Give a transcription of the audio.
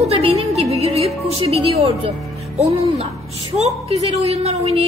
O da benim gibi yürüyüp koşabiliyordu. Onunla çok güzel oyunlar oynayabiliyordum.